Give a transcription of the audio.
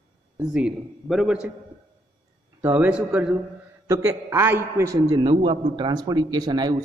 Zero, બરોબર છે? તો હવે શું કરશું? તો કે આ ઇક્વેશન જે નવું આપણું ટ્રાન્સપોર્ટ ઇક્વેશન આવ્યું.